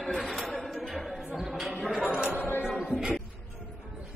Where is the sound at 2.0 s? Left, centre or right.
Right.